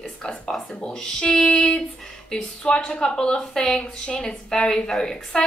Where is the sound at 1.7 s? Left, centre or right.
Centre.